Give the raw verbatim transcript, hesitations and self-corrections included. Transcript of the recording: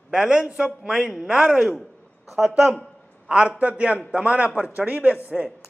Balance of mind ના રહ્યું, ખતમ. આર્ત ધ્યાન તમારા પર ચડી બેસશે.